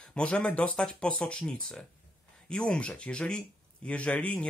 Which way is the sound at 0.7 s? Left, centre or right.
Centre.